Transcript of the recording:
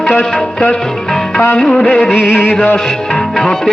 Toss toss আঙুরেরই রস ঠোঁটে।